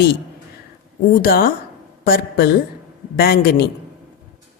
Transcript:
B. ஊதா, purple, பேங்கனி.